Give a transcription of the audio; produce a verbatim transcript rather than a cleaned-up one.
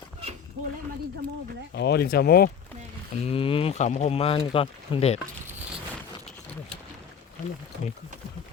พูดแล้วมาดินสโมพูดแล้ว อ๋อดินสะโม แม่ อืมขามโฮมมานี่ก่อนมันเด็ด นี่